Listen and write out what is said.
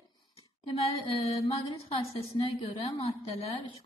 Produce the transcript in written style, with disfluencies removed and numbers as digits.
Deməli, maqnit xassəsinə görə maddələr üç